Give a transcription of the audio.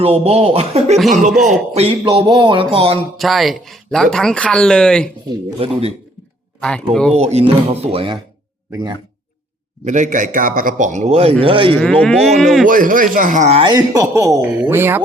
โลโบ โลโบปี๊บโลโบนะปอน ใช่ แล้วทั้งคันเลย โอ้โหแล้วดูดิ ไปดู โลโบ inner เขาสวยไงเป็นไง ไม่ได้ไก่กาปลากระป๋องเลยเว้ย เฮ้ย โลโบนะเว้ย เฮ้ย สหาย โอ้โห นี่ครับ